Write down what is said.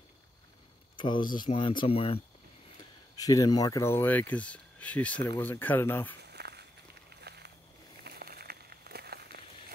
Follows this line somewhere. She didn't mark it all the way because she said it wasn't cut enough.